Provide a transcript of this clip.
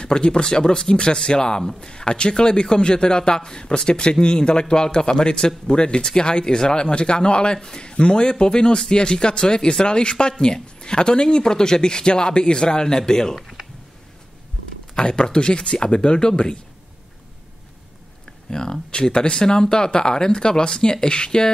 Proti prostě obrovským přesilám. A čekali bychom, že teda ta prostě přední intelektuálka v Americe bude vždycky hájit Izrael a říká, no ale moje povinnost je říkat, co je v Izraeli špatně. A to není proto, že bych chtěla, aby Izrael nebyl, ale protože chci, aby byl dobrý. Ja? Čili tady se nám ta Arendtka vlastně ještě